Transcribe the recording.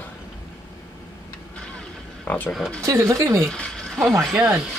Oh, it's right here. Dude, look at me. Oh my god.